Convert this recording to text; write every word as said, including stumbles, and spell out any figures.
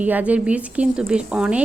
পেঁয়াজের বীজ কিন্তু বেশ অনেক।